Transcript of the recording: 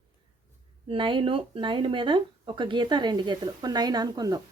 9 9 మీద ఒక గీత, 2 గీతలు, 9 అనుకుందాం.